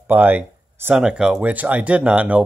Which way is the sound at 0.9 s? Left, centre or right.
Centre.